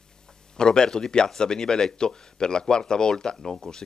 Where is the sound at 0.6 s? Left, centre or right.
Centre.